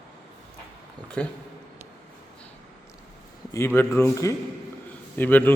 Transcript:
Okay, ఈ bedroom.